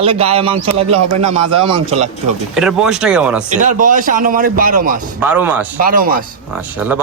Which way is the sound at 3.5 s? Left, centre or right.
Right.